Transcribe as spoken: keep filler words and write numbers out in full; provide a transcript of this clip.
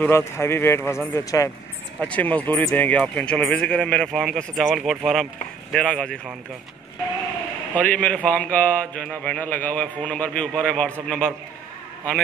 खूबसूरत heavy weight, वज़न भी अच्छा है, अच्छी मजदूरी देंगे आपको इंशाल्लाह। विजिट करें मेरे फार्म का, सजावल गोट फार्म डेरा गाजी खान का। और ये मेरे फार्म का जो है ना बैनर लगा हुआ है, फ़ोन नंबर भी ऊपर है, व्हाट्सअप नंबर आने।